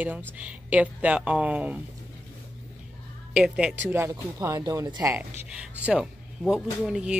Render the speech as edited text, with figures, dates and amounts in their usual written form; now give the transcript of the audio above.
Items if that $2 coupon don't attach. So what we're going to